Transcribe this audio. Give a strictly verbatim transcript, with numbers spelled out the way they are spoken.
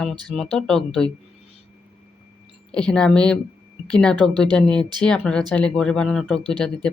চামচের মতো টক দই। এখানে আমি কিনা টক দইটা নিয়েছি, আপনারা চাইলে ঘরে বানানো টক দইটা দিতে।